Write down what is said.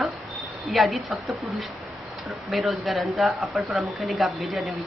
यादीत फक्त पुरुष बेरोजगारांचा आपण प्रामुख्याने गांभीर्याने.